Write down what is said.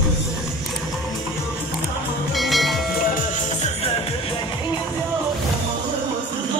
(no speech)